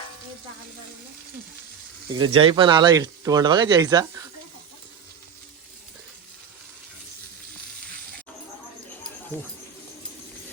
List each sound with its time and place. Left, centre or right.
2.1 s speech: centre